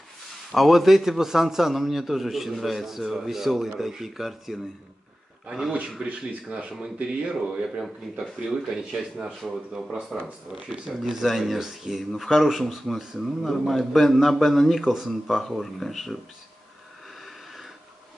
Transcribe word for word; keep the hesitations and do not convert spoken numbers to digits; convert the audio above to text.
А вот эти Басанца, ну мне тоже очень нравятся, Басанца, да, веселые такие картины. Они очень пришлись к нашему интерьеру, я прям к ним так привык, они часть нашего вот этого пространства. Вообще вся. Дизайнерские, ну в хорошем смысле, ну нормально. Бен, на Бена Николсона похоже, конечно, живопись.